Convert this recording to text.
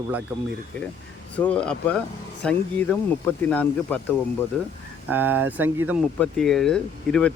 விளக்கம் இருக்குது. ஸோ அப்போ சங்கீதம் 34:19, சங்கீதம் 37:20.